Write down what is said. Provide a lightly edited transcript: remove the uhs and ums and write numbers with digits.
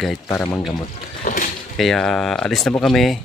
Guide para manggamot. Kaya alis na po kami.